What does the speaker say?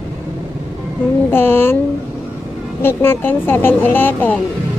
And then, click natin 7-Eleven.